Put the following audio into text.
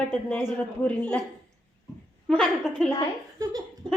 वाटत नाही अजिबात पोरींला. मारू का तुला?